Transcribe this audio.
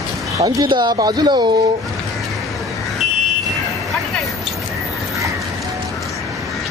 अंकिता, बाजूला हो.